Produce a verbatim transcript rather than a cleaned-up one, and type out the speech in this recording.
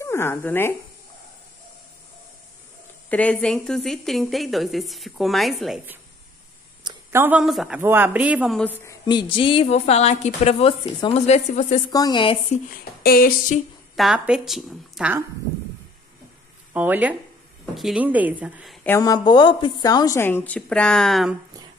Aproximado, né? trezentos e trinta e dois, esse ficou mais leve. Então, vamos lá, vou abrir, vamos medir, vou falar aqui pra vocês. Vamos ver se vocês conhecem este tapetinho, tá? Olha que lindeza. É uma boa opção, gente, pra,